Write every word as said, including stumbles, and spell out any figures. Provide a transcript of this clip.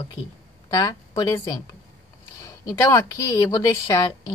Aqui, tá? Por exemplo. Então, aqui eu vou deixar.